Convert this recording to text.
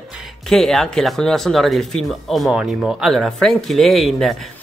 che è anche la colonna sonora del film omonimo. Allora, Frankie Laine.